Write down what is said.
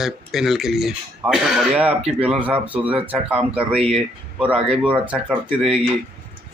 Panel के लिए? हाँ, तो बढ़िया है, आपकी पैनल साहब शुरू से अच्छा काम कर रही है और आगे भी और अच्छा करती रहेगी।